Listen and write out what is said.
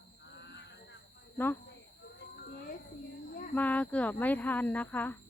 เนาะ มาเกือบไม่ทันนะคะ